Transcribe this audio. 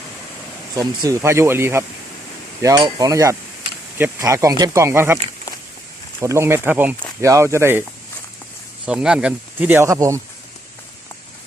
สมสื่อพายุอลีครับ เดี๋ยวขออนุญาตเก็บขากล่องเก็บกล่องก่อนครับ ผลลงเม็ดครับผม เดี๋ยวจะได้ ส่งงานกันทีเดียวครับผม